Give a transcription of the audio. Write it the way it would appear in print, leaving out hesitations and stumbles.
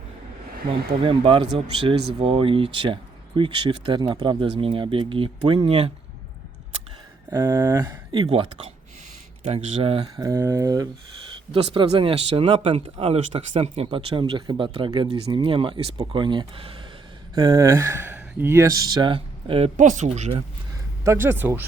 Wam powiem, bardzo przyzwoicie. Quick Shifter naprawdę zmienia biegi płynnie i gładko. Także do sprawdzenia jeszcze napęd, ale już tak wstępnie patrzyłem, że chyba tragedii z nim nie ma i spokojnie jeszcze posłuży. Także cóż.